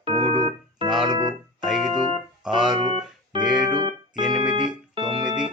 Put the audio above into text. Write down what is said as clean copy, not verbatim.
3, 4, 5, 6, 7, 8, 9.